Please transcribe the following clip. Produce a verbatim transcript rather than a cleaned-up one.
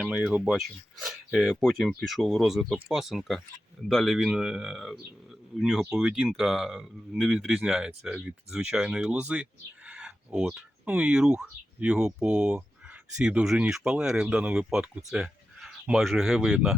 Ми його бачимо. Е, Потім пішов розвиток пасинка. Далі він, е, у нього поведінка не відрізняється від звичайної лози. От. Ну і рух його по всій довжині шпалери, в даному випадку це майже гевидна.